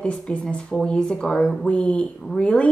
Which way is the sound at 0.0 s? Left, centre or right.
Centre.